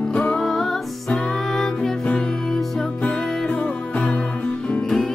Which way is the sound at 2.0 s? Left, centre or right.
Centre.